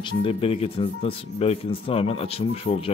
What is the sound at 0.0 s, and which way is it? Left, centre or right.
Speech, left.